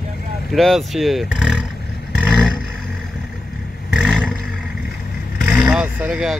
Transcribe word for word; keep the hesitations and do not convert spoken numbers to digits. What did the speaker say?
Grazie. Basta, raga.